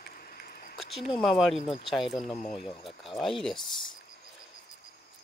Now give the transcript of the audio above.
口の周りの茶色の模様が可愛いです。